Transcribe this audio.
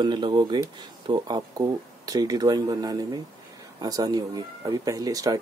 करने लगोगे तो आपको 3D drawing बनाने में आसानी होगी। अभी पहले स्टार्ट।